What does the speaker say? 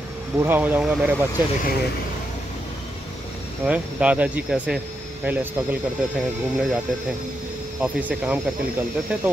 बूढ़ा हो जाऊंगा, मेरे बच्चे देखेंगे दादाजी कैसे पहले स्ट्रगल करते थे, घूमने जाते थे, ऑफिस से काम करके निकलते थे। तो।